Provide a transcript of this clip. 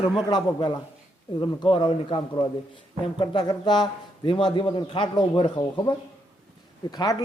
રમકડા આપો પહેલાં, એ તમને કવર આવીને કામ કરવા દે. એમ કરતાં કરતાં ધીમા ધીમા તમને ખાટલો ઊભો રખાવો, ખબર? એ ખાટલો.